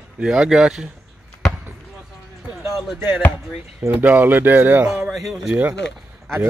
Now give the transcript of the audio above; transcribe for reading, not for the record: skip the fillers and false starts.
Yeah, I got you. Put the dog little dad out, Greg. And the dog little dad out. Ball right here. Just pick it up. I